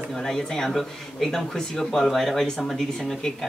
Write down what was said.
होला। यो चाहिँ हाम्रो एकदम खुसीको पल भएर अहिलेसम्म दिदीसँग केक।